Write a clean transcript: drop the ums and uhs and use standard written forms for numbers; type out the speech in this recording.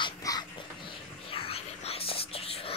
I'm back here. I'm in my sister's room.